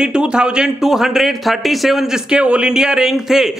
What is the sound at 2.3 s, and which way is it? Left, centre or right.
A man's voice, right.